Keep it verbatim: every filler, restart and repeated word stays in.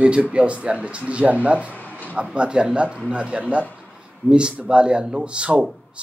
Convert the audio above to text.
በኢትዮጵያ ውስጥ ያለች ልጅ ያላት፣ አባት ያላት፣ እናት ያላት፣ ሚስት ባል ያለው ሰው።